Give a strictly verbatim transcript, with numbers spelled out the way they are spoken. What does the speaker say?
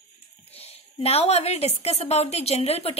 Now I will discuss about the general potential.